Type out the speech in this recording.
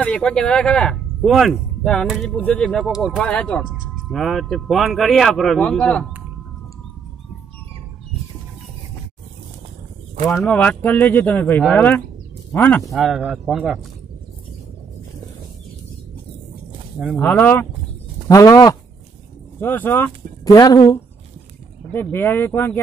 વેચવા કહેતા ખરા. કોણ? અનિલજી પૂછજો છે, એમને કોક ઓળખવા આયા ચોક. હા, તે ફોન કરીએ આપણે. ફોન કરો. ફોનમાં વાત કરી લેજો તમે ભાઈ, બરાબર? હા ને? હા, ફોન કરો. હાલો. હાલો. શું છો? ક્યારે હું? તે બે વેચવા.